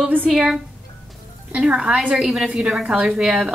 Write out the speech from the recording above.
Here. And her eyes are even a few different colors. We have a